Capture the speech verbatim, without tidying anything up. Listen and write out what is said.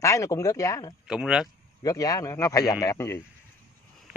Thái nó cũng rớt giá nữa. Cũng rớt. Rớt giá nữa, nó phải vàng đẹp cái gì.